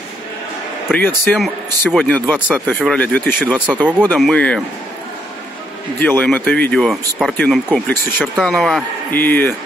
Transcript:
Привет всем! Сегодня 20 февраля 2020 года. Мы делаем это видео в спортивном комплексе Чертаново. И